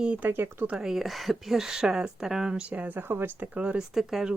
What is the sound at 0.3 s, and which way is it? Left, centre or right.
Speech, right.